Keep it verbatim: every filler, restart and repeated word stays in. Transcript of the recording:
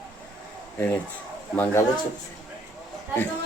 Evet. Mangalı tut.